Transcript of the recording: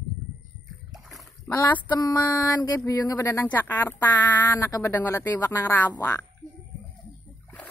Melas teman, ke biyungnya pada nang Jakarta, anaknya pada ngolet iwak nang rawa.